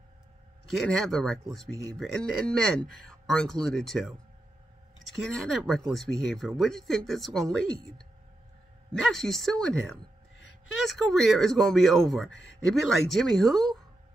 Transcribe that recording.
Can't have the reckless behavior. And men are included too. But you can't have that reckless behavior. Where do you think this is going to lead? Now she's suing him. His career is going to be over. It'd be like, Jimmy who?